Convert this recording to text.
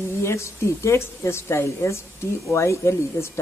TEXT text style, STYLE।